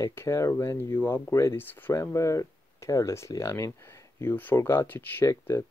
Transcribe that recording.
Occur when you upgrade its firmware carelessly. I mean, you forgot to check the